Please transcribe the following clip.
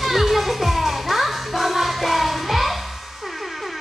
みんなでせーの、ごま天です。